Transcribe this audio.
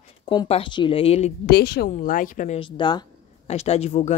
Compartilha ele, deixa um like para me ajudar a estar divulgando.